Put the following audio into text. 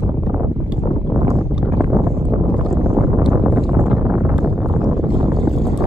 (no speech)